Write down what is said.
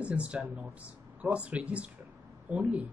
Instant Notes cross-register only.